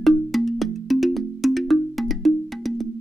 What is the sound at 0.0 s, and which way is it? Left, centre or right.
Music, centre.